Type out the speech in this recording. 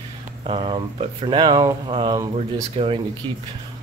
But for now, we're just going to keep